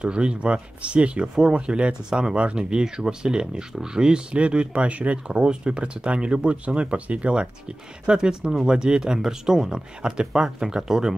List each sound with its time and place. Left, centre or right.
0.0 s speech: centre